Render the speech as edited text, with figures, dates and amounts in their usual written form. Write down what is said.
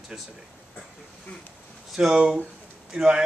Authenticity. So, you know, I